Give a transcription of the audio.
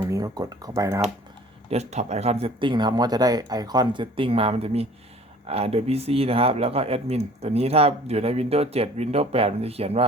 รงนี้ก็กดเข้าไปนะครับ Desktop Icon Setting นะครับมันก็จะได้ Icon Setting มา มันจะมีThe PC นะครับ แล้วก็ Admin ตัวนี้ถ้าอยู่ใน Windows 7 Windows 8 มันจะเขียนว่า